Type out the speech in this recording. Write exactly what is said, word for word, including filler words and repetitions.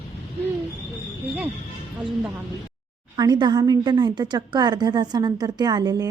ठीक आहे, अजून दहा मिनिट. आणि दहा मिनटं नाही तर चक्क अर्ध्या तासानंतर ते आलेले.